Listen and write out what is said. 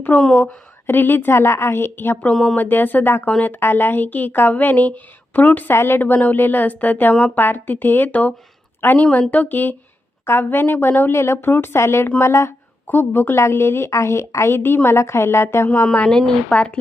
Promo release झाला आहे. ह्या प्रोमोमध्ये असं दाखवण्यात आलं आहे की काव्याने फ्रूट सॅलेड बनवलेलं असतं, तेव्हा पार्थ तिथे येतो आणि म्हणतो की काव्याने बनवलेलं फ्रूट सॅलेड, मला खूप भूक लागलेली आहे, आई दी मला खायला. तेव्हा माननी पार्थला.